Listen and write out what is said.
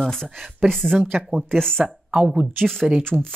Precisando que aconteça algo diferente, um